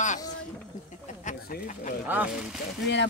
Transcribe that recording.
Sí, pero. Mira.